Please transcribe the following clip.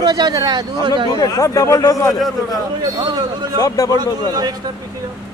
हो जाओ जरा, दूर हो जाओ। सब डबल डोज वाले, सब डबल डोज वाले।